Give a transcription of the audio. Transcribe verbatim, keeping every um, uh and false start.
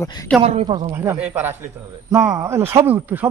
ক্যামেরার ওই পার ভাই। এই পার আসলেই তো হবে। না, এগুলো সবই উঠবে সব।